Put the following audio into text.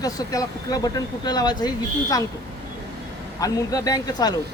कसं त्याला कुठलं बटन कुठलं लावायचं हे इथून सांगतो आणि मुलगा बँक चालवतो.